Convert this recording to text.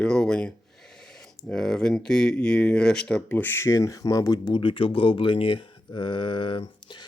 Винти і решта площин, мабуть, будуть оброблені.